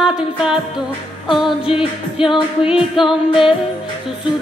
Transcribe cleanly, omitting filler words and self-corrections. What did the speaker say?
Il fatto, oggi ti ho qui con me.